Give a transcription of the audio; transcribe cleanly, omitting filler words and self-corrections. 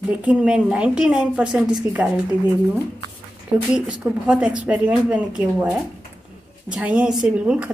लेकिन मैं 99% इसकी गारंटी दे रही हूँ, क्योंकि इसको बहुत एक्सपेरिमेंट मैंने किया हुआ है। झाइयाँ इससे बिल्कुल।